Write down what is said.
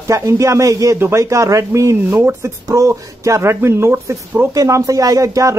क्या इंडिया में ये दुबई का Redmi Note 6 Pro, क्या Redmi Note 6 Pro के नाम से ही आएगा, क्या?